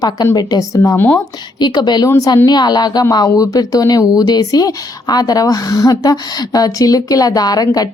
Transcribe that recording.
పక్కన పెట్టేస్తున్నాము. ఇక బెలూన్స్ అన్నీ అలాగా మా ఊపిరితోనే ఊదేసి ఆ తర్వాత చిలుక్కి ఇలా దారం.